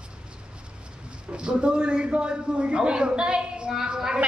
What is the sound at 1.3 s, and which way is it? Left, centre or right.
Speech, right.